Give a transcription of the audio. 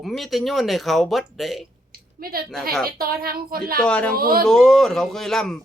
มีแต่โยนให้เขาเบิดเด้ มีแต่ นะครับ ให้ติดต่อทางคน ติดต่อทางคุณโลดเขาเคยล่ำ